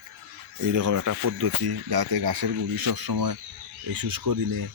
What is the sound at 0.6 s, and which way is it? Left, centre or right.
Speech, right.